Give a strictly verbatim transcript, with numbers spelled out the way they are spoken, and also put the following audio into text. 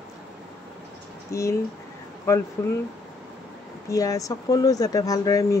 তিল, কলফুল, পিঁয়াজ সকলো যাতে ভালদৰে।